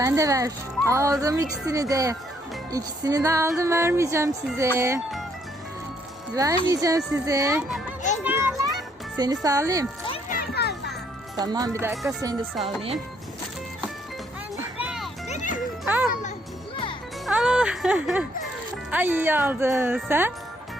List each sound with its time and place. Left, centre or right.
0.0 s speech: centre
6.3 s speech: centre
8.2 s children playing: centre
9.1 s speech: centre
10.2 s a sound: left
11.3 s speech: centre
12.5 s speech: centre
14.5 s music: centre
15.3 s music: left
15.8 s a child's voice: centre
17.2 s speech: centre